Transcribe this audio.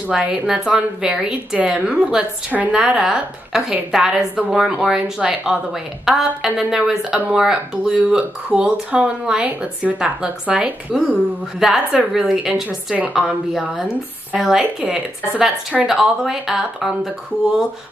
Light, and that's on very dim. Let's turn that up. Okay, that is the warm orange light all the way up, and then there was a more blue cool tone light. Let's see what that looks like. Ooh, that's a really interesting ambiance. I like it. So that's turned all the way up on the cool